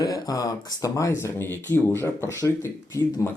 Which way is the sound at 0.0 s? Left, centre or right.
Left.